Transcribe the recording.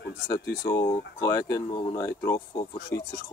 Und das hat uns auch Kollegin, die wir noch getroffen haben, von der Schweiz.